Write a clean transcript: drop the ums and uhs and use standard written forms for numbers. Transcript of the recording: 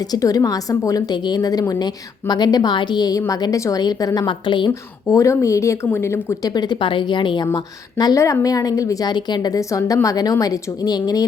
മരിച്ചിട്ട് ഒരു മാസം പോലും തികയുന്നതിന് മുന്നേ മകന്റെ ഭാര്യയെയും മകന്റെ ചോരയിൽ പിറന്ന മക്കളെയും ഓരോ മീഡിയയ്ക്ക് മുന്നിലും കുറ്റപ്പെടുത്തി പറയുകയാണ് ഈ അമ്മ. നല്ലൊരു അമ്മയാണെങ്കിൽ വിചാരിക്കേണ്ടത് സ്വന്തം മകനോ മരിച്ചു, ഇനി എങ്ങനെയും.